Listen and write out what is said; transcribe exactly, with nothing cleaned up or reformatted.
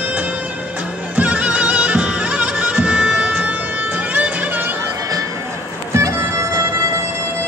(no speech)